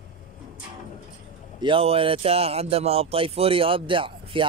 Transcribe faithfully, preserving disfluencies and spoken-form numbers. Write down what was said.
يا ويلتاه عندما أبو طيفور يبدع في.